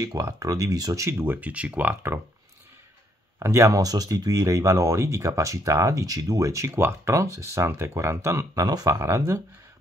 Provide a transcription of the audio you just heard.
C4 diviso C2 più C4. Andiamo a sostituire i valori di capacità di C2 e C4, 60 e 40 nanofarad.